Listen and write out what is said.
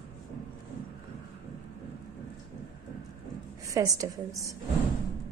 Festivals.